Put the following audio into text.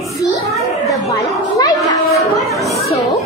See the bulb light up. So